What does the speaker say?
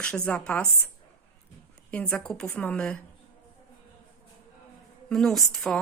Zapas, więc zakupów mamy mnóstwo.